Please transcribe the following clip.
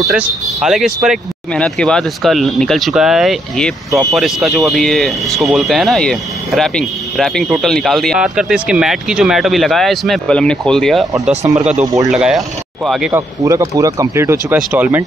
Footrest. हालांकि इस पर एक मेहनत के बाद इसका निकल चुका है ये प्रॉपर, इसका जो अभी ये इसको बोलते हैं ना, ये रैपिंग टोटल निकाल दिया। बात करते हैं इसके मैट की, जो मैट अभी लगाया है इसमें पहले हमने खोल दिया और 10 नंबर का 2 बोल्ट लगाया। तो आगे का पूरा का पूरा कंप्लीट हो चुका है इंस्टॉलमेंट।